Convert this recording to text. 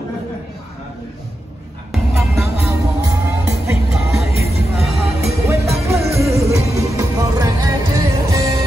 ลำนาวาให้ปลาย เวลาคลื่นก็แรง